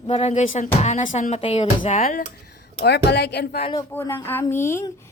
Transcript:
Barangay Santa Ana, San Mateo, Rizal. Or palike and follow po ng aming